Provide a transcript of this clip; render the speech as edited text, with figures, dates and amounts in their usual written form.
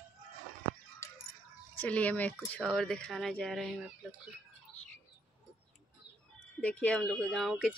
चलिए मैं कुछ और दिखाना जा रही हूँ आप लोग को। देखिए हम लोग के गांव के।